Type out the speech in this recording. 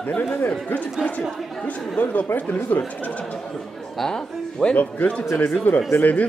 Не, вкъщи, вкъщи. Вкъщи да дойдеш да оправиш телевизора. А? When? Вкъщи телевизора.